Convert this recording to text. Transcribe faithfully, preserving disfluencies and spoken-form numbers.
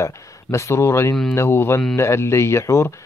مسرورا إنه ظن أن لن يحور.